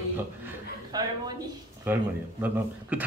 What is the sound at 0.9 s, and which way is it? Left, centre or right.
A woman's voice, centre.